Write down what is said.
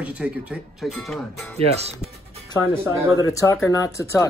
You take your time. Yes. Trying to decide whether to tuck or not to tuck.